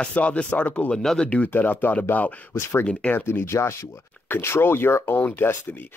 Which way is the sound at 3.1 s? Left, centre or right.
Left.